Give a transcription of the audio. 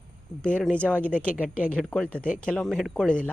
ಬೇರು ನಿಜವಾಗಿ ಇದಕ್ಕೆ ಗಟ್ಟಿಯಾಗಿ ಹಿಡ್ಕೊಳ್ತದೆ, ಕೆಲವೊಮ್ಮೆ ಹಿಡ್ಕೊಳ್ಳೋದಿಲ್ಲ.